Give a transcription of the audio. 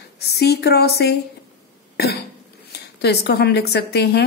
C cross A, तो इसको हम लिख सकते हैं।